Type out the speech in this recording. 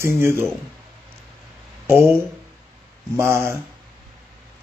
Years old. Oh my.